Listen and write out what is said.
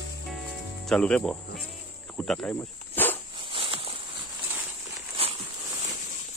Jalurnya apa? Kudak aja, Mas.